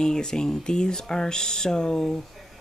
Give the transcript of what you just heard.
Amazing. These are so